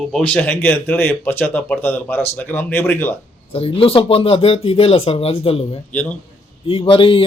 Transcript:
ಭವಿಷ್ಯ ಹೆಂಗೆ ಅಂತೇಳಿ ಪಶ್ಚಾತ್ತಾಪ ಪಡ್ತಾ ಇದ್ದಾರೆ ಮಹಾರಾಷ್ಟ್ರ, ಯಾಕಂದ್ರೆ ನಮ್ಮ ನೇಬರಿಂಗ್ ಇಲ್ಲ. ಸರ್, ಇಲ್ಲೂ ಸ್ವಲ್ಪ ಒಂದು ಅದೇ ರೀತಿ ಇದೆ ಇಲ್ಲ ಸರ್ ರಾಜ್ಯದಲ್ಲೂ? ಏನು? ಈಗ ಬಾರಿ.